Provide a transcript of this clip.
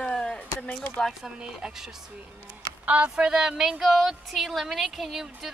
The mango black lemonade, extra sweet in there. For the mango tea lemonade, can you do